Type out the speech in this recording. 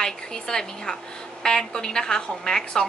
Eye Crease อะไรแบบนี้ค่ะ แปรงตัวนี้นะคะของ MAC